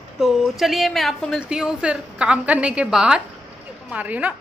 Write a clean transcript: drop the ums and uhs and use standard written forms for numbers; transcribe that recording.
तो चलिए मैं आपको मिलती हूँ फिर काम करने के बाद। मार रही हूँ ना।